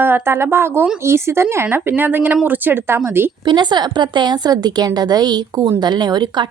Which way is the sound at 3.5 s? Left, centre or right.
Right.